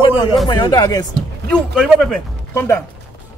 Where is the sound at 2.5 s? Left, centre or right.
Left.